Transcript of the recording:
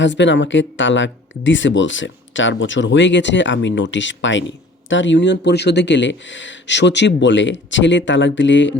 Husband আমাকে তালাক দিছে বলছে, 4 বছর হয়ে গেছে, আমি নোটিশ পাইনি। তার ইউনিয়ন পরিষদে গেলে সচিব বলে ছেলে তালাক দিলে।